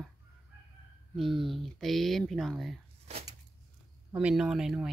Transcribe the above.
นี่เต็มพี่น้องเลย บ่แม่นหน่อน้อยๆ